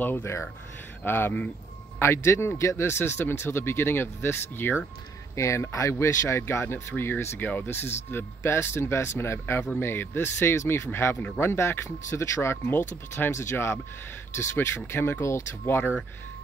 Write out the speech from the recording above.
There. I didn't get this system until the beginning of this year, and I wish I had gotten it 3 years ago. This is the best investment I've ever made. This saves me from having to run back to the truck multiple times a job to switch from chemical to water.